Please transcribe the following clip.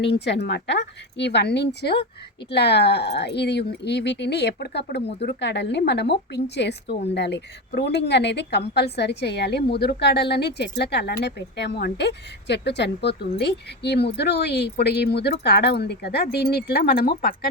Inch అనమాట. ఈ 1 inch ఇట్లా ఇది వీటిని ఎప్పటికప్పుడు ముదురు కాడల్ని మనము పించ్ చేస్తూ ఉండాలి. ప్రూనింగ్ అనేది కంపల్సరీ చేయాలి. ముదురు కాడలని చెట్లకు అలానే పెట్టాము అంటే చెట్టు చనిపోతుంది. ఇప్పుడు ఈ ముదురు కాడ ఉంది కదా, దీన్ని ఇట్లా మనము పక్క